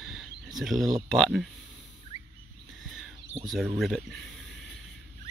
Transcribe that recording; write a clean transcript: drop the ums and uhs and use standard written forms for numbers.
Is it a little button? Or is it a rivet?